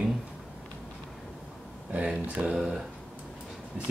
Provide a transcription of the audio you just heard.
And you